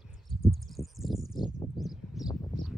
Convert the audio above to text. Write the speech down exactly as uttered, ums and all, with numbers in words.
(no speech)